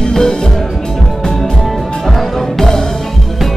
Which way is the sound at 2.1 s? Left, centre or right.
Centre.